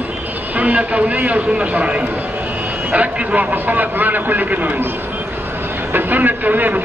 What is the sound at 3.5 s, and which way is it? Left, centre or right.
Speech, right.